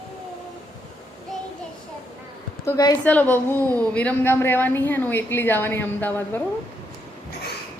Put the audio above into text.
તો ગાઈસ, ચલો, બબુ વિરમગામ રહેવાની હે ને હું એકલી જવાની અમદાવાદ, બરોબર?